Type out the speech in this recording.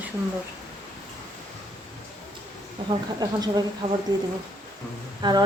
সুন্দর। এখন এখন সবাইকে খাবার দিয়ে দেবো। আর।